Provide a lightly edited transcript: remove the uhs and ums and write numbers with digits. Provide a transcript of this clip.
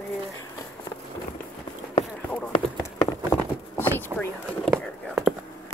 Here. Hold on. Seat's pretty high. There we go.